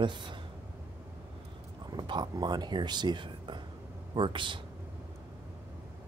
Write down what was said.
I'm gonna pop them on here, see if it works.